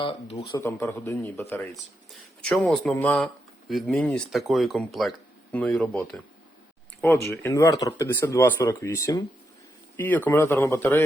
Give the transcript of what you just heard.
200 Ах батарейці. В чому основна відмінність такої комплектної роботи? Отже, інвертор 5248 і акумуляторна батарея.